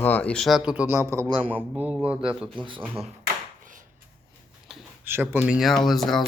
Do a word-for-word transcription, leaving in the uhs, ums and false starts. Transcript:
Ага, і ще тут одна проблема була. Де тут у нас? Ага. Ще поміняли зразу.